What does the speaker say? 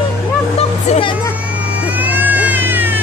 Ngantuk sidaknya.